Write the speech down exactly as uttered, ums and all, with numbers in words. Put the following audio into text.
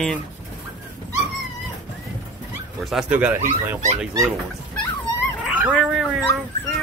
Of course, I still got a heat lamp on these little ones.